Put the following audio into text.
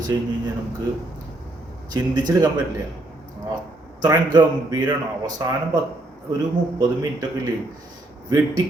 കഴിഞ്ഞ് കഴിഞ്ഞാൽ നമുക്ക് ചിന്തിച്ചെടുക്കാൻ പറ്റില്ല, അത്രയും ഗംഭീരമാണ്. അവസാനം ഒരു 30 മിനിറ്റൊക്കെ ഇല്ലേ, വെടി.